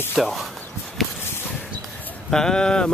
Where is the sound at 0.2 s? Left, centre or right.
Centre.